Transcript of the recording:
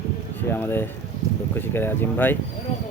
সে আমাদের দক্ষ শিকারী আজিম ভাই।